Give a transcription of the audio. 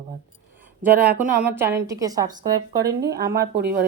যারা এখনও আমার চ্যানেলটিকে সাবস্ক্রাইব করেননি, আমার পরিবারের।